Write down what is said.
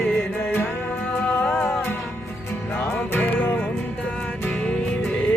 నా బలమంతా నీవే.